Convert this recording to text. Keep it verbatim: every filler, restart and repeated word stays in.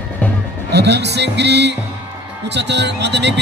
अगम सिंह गिरी उच्चतर माध्यमिक।